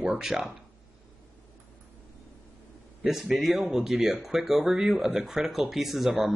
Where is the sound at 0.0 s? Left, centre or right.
Centre.